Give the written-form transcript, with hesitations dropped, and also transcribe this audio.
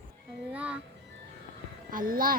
അല്ല. അല്ല.